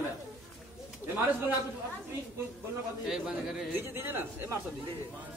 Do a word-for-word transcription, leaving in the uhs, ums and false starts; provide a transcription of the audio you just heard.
M R S बोलना, आपको बोलना बात नहीं। दीजिए दीजिए ना, M R सब दीजिए।